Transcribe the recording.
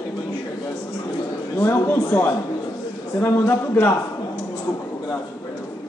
Ele vai enxergar essas três Não é o console. Você vai mandar pro gráfico. Desculpa, pro gráfico, perdão.